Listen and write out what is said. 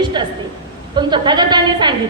असते. पण तथागताने सांगितलं.